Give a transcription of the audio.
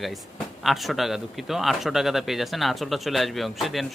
Guys, 800 টাকা, দুঃখিত, 800 টাকাতে পেয়ে যাচ্ছেন। আঁচলটা চলে আসবে অংশে, দেন।